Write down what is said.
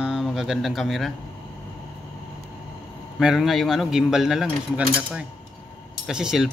Magagandang kamera. Meron nga yung ano, gimbal na lang, mas maganda pa eh. Kasi cellphone.